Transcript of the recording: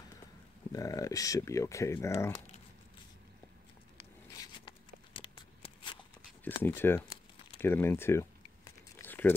It should be okay now. Just need to get them into secure.